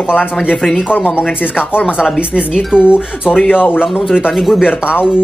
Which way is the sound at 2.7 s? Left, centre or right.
Right.